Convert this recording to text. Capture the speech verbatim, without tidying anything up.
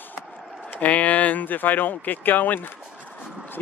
And if I don't get going,